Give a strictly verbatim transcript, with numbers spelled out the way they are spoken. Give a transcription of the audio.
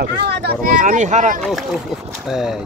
আমি হারা।